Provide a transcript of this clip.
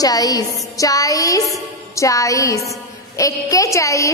40, 40, 40, 41.